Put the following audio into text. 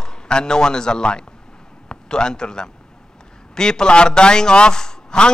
and no one is alive to enter them. People are dying of hunger.